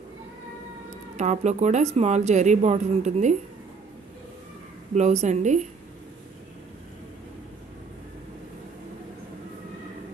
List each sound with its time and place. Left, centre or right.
1.1 s speech: right
4.9 s speech: right